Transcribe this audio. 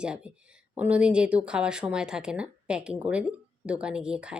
যাবে। অন্যদিন যেহেতু খাওয়ার সময় থাকে না, প্যাকিং করে দিই, দোকানে গিয়ে খায়।